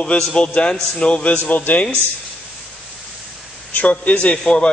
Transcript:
Visible dents, no visible dings. Truck is a 4x.